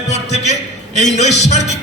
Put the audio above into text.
পর থেকে এই নৈসর্গিক।